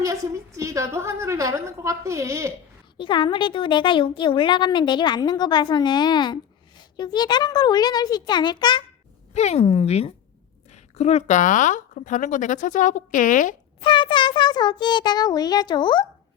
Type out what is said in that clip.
야, 재밌지. 나도 하늘을 나르는 것 같아. 이거 아무래도 내가 여기 올라가면 내려앉는 거 봐서는 여기에 다른 걸 올려놓을 수 있지 않을까? 펭귄? 그럴까? 그럼 다른 거 내가 찾아와 볼게. 찾아서 저기에다가 올려줘.